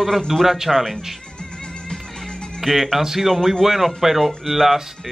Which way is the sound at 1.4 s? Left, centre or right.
Left.